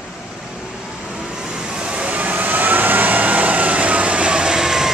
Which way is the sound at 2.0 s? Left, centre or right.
Right.